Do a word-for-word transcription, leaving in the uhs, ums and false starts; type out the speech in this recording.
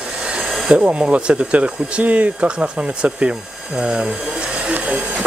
הוא אמור לצאת יותר איכותי, כך אנחנו מצפים.